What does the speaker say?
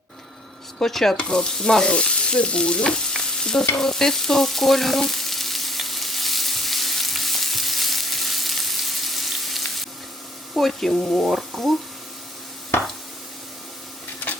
Спочатку обсмажу цибулю до золотистого кольору, потім моркву.